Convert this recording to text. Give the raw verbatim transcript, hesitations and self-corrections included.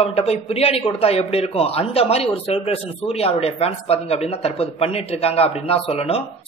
அவன்கிட்ட போய் பிரியாணி கொடுத்தா எப்படி இருக்கும், அந்த மாதிரி ஒரு செலிப்ரேஷன் சூர்யாவுடைய ஃபேன்ஸ் பாத்தீங்க அப்படின்னா தற்போது பண்ணிட்டு இருக்காங்க அப்படின்னு தான் சொல்லணும்.